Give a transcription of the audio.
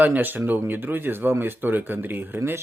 Шановні друзі, з вами історик Андрій Гриниш.